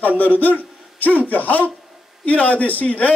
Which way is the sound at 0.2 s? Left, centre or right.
Left.